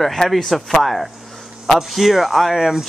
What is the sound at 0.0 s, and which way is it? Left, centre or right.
Speech, centre.